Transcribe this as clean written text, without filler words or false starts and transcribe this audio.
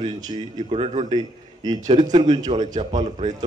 గురించి, ఇక్కడ ఉన్నటువంటి ఈ చరిత్ర గురించి వాళ్ళకి చెప్పాలని ప్రయత్నం.